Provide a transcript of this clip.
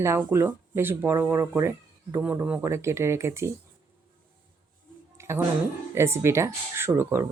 লাউগুলো বেশ বড় বড় করে ডুমো ডুমো করে কেটে রেখেছি। এখন আমি রেসিপিটা শুরু করব।